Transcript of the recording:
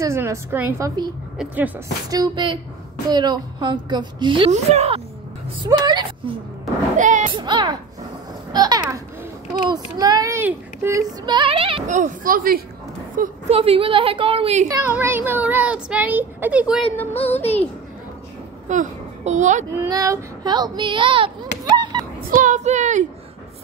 This isn't a screen, Fluffy. It's just a stupid little hunk of Smarty! Oh, Smarty! Smarty! Oh, Fluffy! Fluffy, where the heck are we? No, Rainbow Road, Smarty. I think we're in the movie. What? No, help me up! Fluffy!